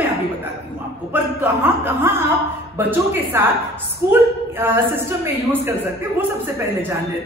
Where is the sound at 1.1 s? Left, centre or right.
Centre.